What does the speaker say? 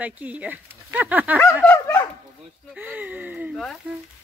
Такие. Да?